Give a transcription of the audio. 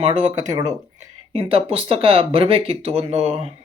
ಮಾಡುವ ಕಥೆಗಳು. ಇಂಥ ಪುಸ್ತಕ ಬರಬೇಕಿತ್ತು ಒಂದು.